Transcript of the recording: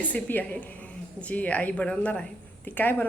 Recipe आहे जी आई बनवणार आहे. ती काय बनवणार?